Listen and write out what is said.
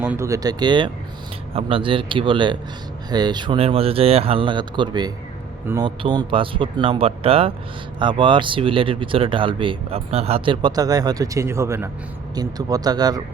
বন্দুক এটাকে আপনাদের কি বলে, সোনের মাঝে যায় হালনাগাদ করবে। নতুন পাসপোর্ট নাম্বারটা আবার সিভিল আইডির ভিতরে ঢালবে। আপনার হাতের পতাকায় হয়তো চেঞ্জ হবে না, কিন্তু পতাকার।